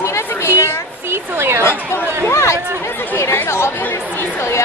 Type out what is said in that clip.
Tina's a gator. Cecilio. Yeah, Tina's a gator. So I'll be under Cecilio.